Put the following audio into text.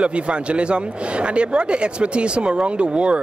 Of evangelism, and they brought their expertise from around the world.